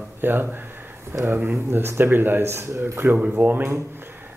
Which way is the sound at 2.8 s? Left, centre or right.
Right.